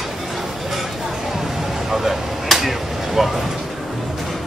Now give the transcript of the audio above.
How's that? Thank you. You're welcome.